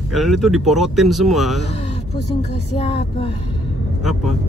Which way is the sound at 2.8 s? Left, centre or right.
Centre.